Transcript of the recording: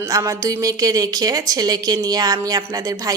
আমার দুই মেয়েকে রেখে ছেলেকে নিয়ে আমি আপনাদের ভাই।